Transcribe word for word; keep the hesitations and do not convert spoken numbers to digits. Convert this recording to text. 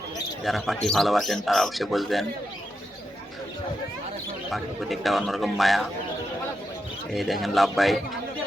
যারা পাখি ভালোবাসেন তারা অবশ্যই বুঝবেন, পাখির প্রতি একটা অন্যরকম মায়া। এই দেখেন লাভ বাইট।